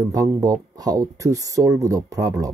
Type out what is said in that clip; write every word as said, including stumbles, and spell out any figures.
방법, how to solve the problem.